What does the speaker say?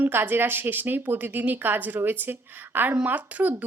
কাজের আর শেষ নেই, প্রতিদিনই কাজ রয়েছে। আর মাত্র।